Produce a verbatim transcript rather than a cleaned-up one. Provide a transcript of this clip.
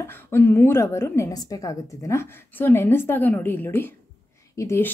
ಒಂದು ಮೂರು ಅವರು ನೆನೆಸ್ಬೇಕಾಗುತ್ತೆ ಇದನ್ನು. ಸೊ ನೆನೆಸಿದಾಗ ನೋಡಿ ಇಲ್ಲಿ ನೋಡಿ, ಇದು ಎಷ್ಟು.